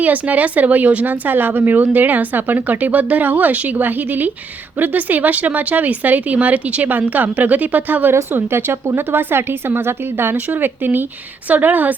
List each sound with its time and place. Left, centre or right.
0.0 s speech: right
8.3 s a woman's voice: right